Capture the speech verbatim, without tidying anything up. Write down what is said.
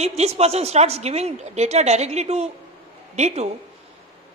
If this person starts giving data directly to D two.